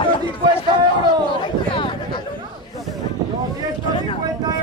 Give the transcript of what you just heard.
250 euros. 250.